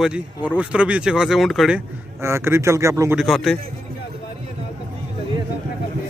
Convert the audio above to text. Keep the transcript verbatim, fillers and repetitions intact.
जी। और उस तरफ भी अच्छे खासे ऊँट खड़े, करीब चल के आप लोगों को दिखाते हैं।